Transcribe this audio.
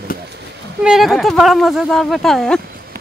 मेरे को तो बड़ा मजेदार बैठाया।